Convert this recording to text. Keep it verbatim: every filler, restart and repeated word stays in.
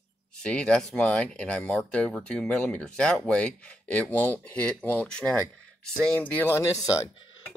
See, that's mine, and I marked over two millimeters. That way, it won't hit, won't snag. Same deal on this side.